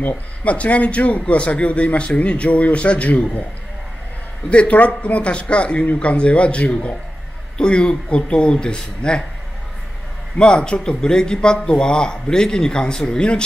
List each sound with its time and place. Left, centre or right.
0.4 s a man's voice: left
4.5 s a man's voice: left
10.3 s a man's voice: centre